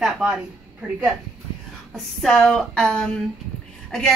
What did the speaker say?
Fat body, pretty good. So again,